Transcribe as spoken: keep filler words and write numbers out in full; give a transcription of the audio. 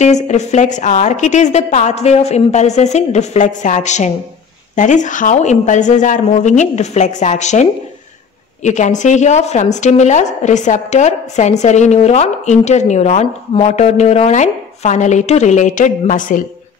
Is reflex arc. It is the pathway of impulses in reflex action. That is how impulses are moving in reflex action. You can see here from stimulus, receptor, sensory neuron, interneuron, motor neuron and finally to related muscle.